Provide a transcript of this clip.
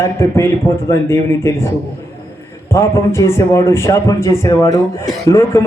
Factory పేలిపోతుందని దేవునికి తెలుసు. పాపం చేసేవాడు, శాపం చేసేవాడు లోకం.